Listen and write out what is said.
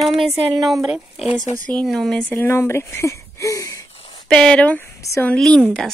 No me sé el nombre, eso sí, no me sé el nombre. Pero son lindas.